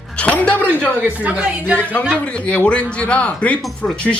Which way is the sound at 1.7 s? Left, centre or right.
Left.